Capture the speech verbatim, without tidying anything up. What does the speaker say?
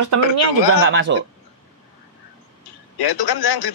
Terus temennya Berdua. Juga nggak masuk. Ya itu kan yang di.